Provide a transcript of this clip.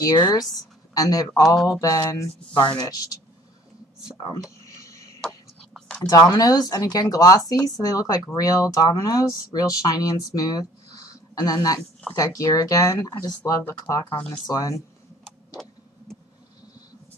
Gears, and they've all been varnished. So dominoes, and again glossy, so they look like real dominoes, real shiny and smooth. And then that gear again. I just love the clock on this one.